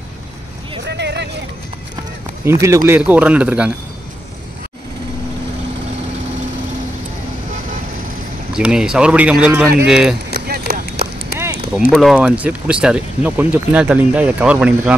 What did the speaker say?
இன்ஃபீல்டுக்குள்ளே இருக்க ஒரு ரன் எடுத்திருக்காங்க. ஜிவினேஷ் அவர் படிக்கிற முதல் பந்து ரொம்ப லோவாக வந்துச்சு, பிடிச்சிட்டாரு. இன்னும் கொஞ்சம் பின்னாடி தள்ளியிருந்தா இதை கவர் பண்ணியிருக்கலாம்.